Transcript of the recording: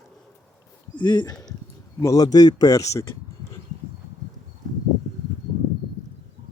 І молодий персик.